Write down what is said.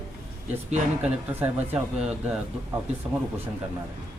SP आणि collector साहेबाच्या ऑफिससमोर उपोषण करणार आहे.